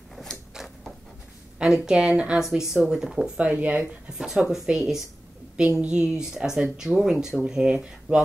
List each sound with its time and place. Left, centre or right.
0.1 s a sound: centre
1.6 s speech: centre
3.3 s speech: right
4.2 s speech: centre
5.8 s speech: centre